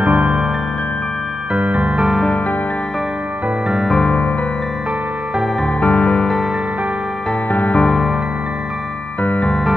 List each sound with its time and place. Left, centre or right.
0.0 s music: right
1.6 s music: right
4.0 s music: left
5.8 s music: centre
7.5 s music: left
9.2 s music: left